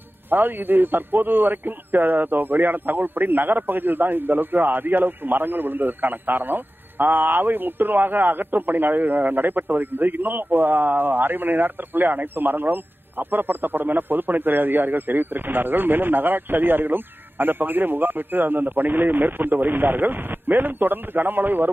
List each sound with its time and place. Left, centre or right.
0.3 s a man's voice: right